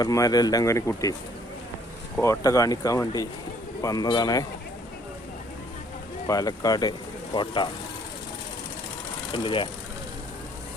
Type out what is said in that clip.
മാരെല്ലാം കൂടി കൂട്ടി കോട്ട കാണിക്കാൻ വേണ്ടി വന്നതാണ്. പാലക്കാട് കോട്ട കണ്ടില്ലേ?